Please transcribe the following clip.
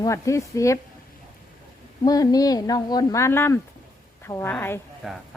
งวดที่ 10 มื้อนี้น้องอ้นมาล่ำถวาย จ้ะ